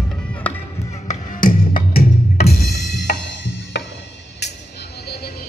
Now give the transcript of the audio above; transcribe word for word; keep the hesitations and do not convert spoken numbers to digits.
(no speech)